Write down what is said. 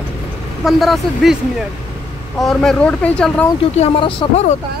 15 से 20 मिनट। और मैं रोड पे ही चल रहा हूँ क्योंकि हमारा सफ़र होता है।